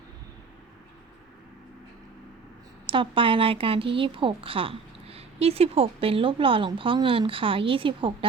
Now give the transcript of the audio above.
ต่อไปรายการที่26ค่ะ26เป็นรูปหล่อหลวงพ่อเงินค่ะ26